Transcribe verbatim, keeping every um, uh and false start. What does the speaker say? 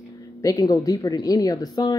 They can go deeper than any of the signs.